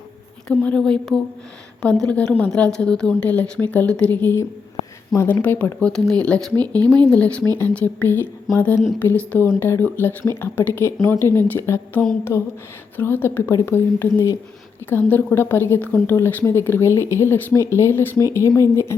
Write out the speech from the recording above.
ఇక మరోవైపు పంతులు గారు మంత్రాలు చదువుతూ ఉంటే లక్ష్మి కళ్ళు తిరిగి మదన్పై పడిపోతుంది. లక్ష్మి ఏమైంది లక్ష్మి అని చెప్పి మదన్ పిలుస్తూ ఉంటాడు. లక్ష్మి అప్పటికే నోటి నుంచి రక్తంతో స్పృహ తప్పి పడిపోయి ఉంటుంది. ఇక అందరూ కూడా పరిగెత్తుకుంటూ లక్ష్మి దగ్గరికి వెళ్ళి ఏ లక్ష్మి లే లక్ష్మి ఏమైంది?